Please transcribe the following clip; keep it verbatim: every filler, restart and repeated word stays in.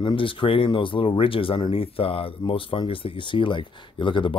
And I'm just creating those little ridges underneath uh, most fungus that you see. Like you look at the